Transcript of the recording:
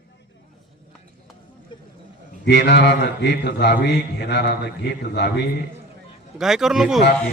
देणारानं देत जावे, घेणारानं घेत जावे. घाई करू नको. देता.